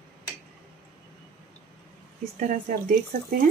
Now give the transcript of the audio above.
इस तरह से आप देख सकते हैं।